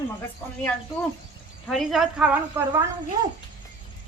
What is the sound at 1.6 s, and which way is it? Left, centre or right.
A woman's voice, centre.